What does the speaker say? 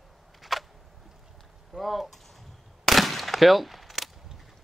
Go. Kill.